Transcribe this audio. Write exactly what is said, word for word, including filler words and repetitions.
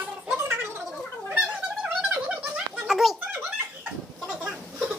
Agoy.